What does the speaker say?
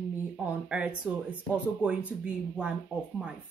Me on earth. So it's also going to be one of my